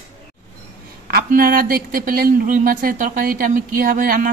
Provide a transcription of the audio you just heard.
আপনারা দেখতে পেলেন রুই মাছের তরকারিটা আমি কীভাবে রান্না।